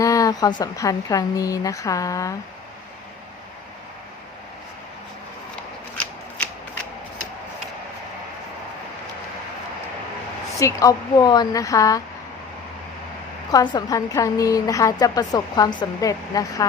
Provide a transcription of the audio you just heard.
น้าความสัมพันธ์ครั้งนี้นะคะ Six of Wands นะคะ ความสัมพันธ์ครั้งนี้นะคะ จะประสบความสำเร็จนะคะ